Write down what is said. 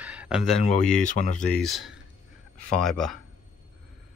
And then we'll use one of these fibre.